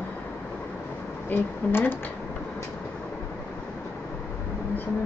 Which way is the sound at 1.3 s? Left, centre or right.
Left.